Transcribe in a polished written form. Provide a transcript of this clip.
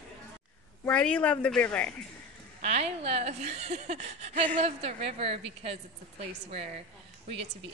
Why do you love the river? I love the river because it's a place where we get to be.